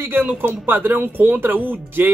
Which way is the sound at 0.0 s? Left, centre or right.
Right.